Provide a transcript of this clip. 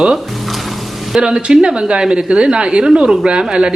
இதில் வந்து சின்ன வெங்காயம் இருக்குது. நான் 200 கிராம் இல்லாட்டி.